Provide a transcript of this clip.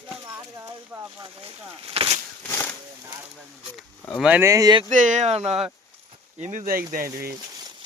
మరి నేను చెప్తే ఏమన్నా, ఎందుకు తగ్గుతాయండి?